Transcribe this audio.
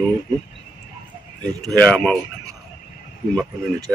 Gũkũ nĩ tũheaga maũndũ kuma community.